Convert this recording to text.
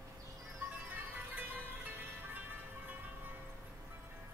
(no speech)